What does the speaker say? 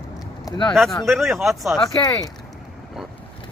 That's No, it's not. literally hot sauce. Okay.